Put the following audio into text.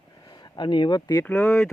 อันนี้ว่าติดเลย